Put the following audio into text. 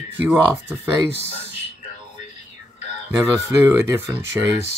You off the face. Never flew a different chase.